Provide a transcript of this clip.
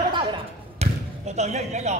Từ từ nhá, nhá.